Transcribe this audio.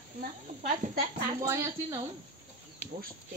Não, pode até Não morre assim, não. Gostei.